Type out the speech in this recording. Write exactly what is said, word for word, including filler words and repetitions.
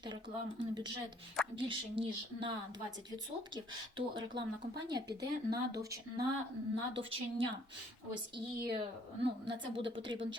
Рекламний бюджет більше ніж на двадцять відсотків, то рекламна кампанія піде на довч... на, на довчення. Ось, і, ну, на це буде потрібен.